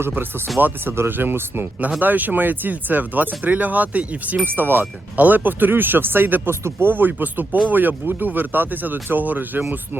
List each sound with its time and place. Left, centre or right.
0.1 s speech: right
6.5 s speech: right